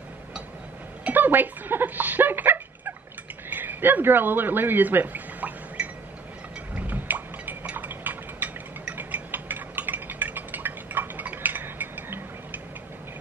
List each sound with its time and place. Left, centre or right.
1.1 s turkey: right
3.4 s speech: right
6.7 s a sound: right